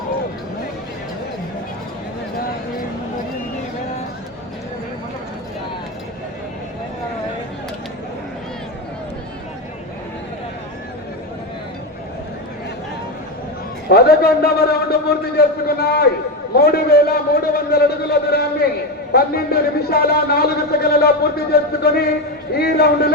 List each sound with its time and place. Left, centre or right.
13.8 s a man's voice: left